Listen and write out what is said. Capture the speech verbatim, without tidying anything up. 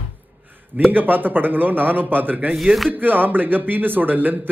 நீங்க பார்த்த படங்களும் நானும் பார்த்திருக்கேன். எதுக்கு ஆம்பளைங்க பீனஸோட லென்த்?